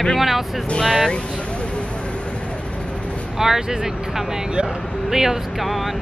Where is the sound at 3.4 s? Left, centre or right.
Centre.